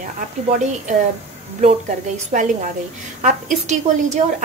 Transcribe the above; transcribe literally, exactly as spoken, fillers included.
आपकी body bloat कर गई, स्वेलिंग आ गई, आप इस टी को लीजिए और।